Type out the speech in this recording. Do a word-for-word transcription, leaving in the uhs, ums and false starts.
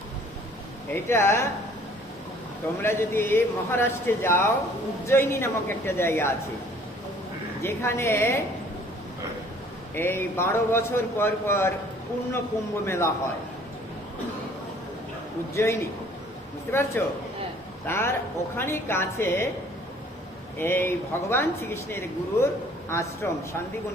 এটা তোমরা যদি মহারাষ্ট্রে যাও, উজ্জয়িনী নামক একটা জায়গা আছে, যেখানে এই বারো বছর পর পর পূর্ণ কুম্ভ মেলা হয়, উজ্জয়িনী, বুঝতে পারছো? তার ওখানে কাছে এই ভগবান শ্রীকৃষ্ণের গুরুর আশ্রম শান্তিবন।